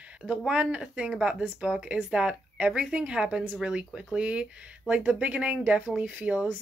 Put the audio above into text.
The one thing about this book is that everything happens really quickly. Like, the beginning definitely feels